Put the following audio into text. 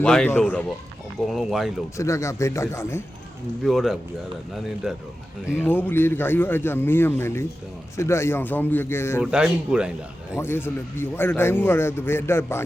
ဝိုင်းလို့တော့ပေါ့အကုန်လုံးဝိုင်းလို့ စစ်တပ်ကဘယ်တပ်ကလဲ ပြောတတ်ဘူးဗျာအဲ့ဒါနန်းနေတက်တော့ မဟုတ်ဘူးလေဒကာကြီးတို့အဲ့ကြမင်းရမယ်လေစစ်တပ်အယောင်ဆောင်ပြီးကဲ ဟိုတိုင်းမှုကိုယ်တိုင်လာတယ် ဟောအေးဆိုလည်းပြီးတော့အဲ့တော့တိုင်းမှုကလည်းဘယ်အတက်ပါ။